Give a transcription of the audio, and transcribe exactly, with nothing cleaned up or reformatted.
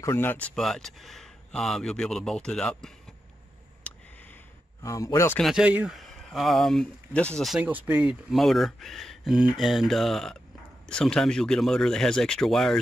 Quarter nuts, but uh, you'll be able to bolt it up. Um, what else can I tell you? Um, this is a single speed motor, and, and uh, sometimes you'll get a motor that has extra wires.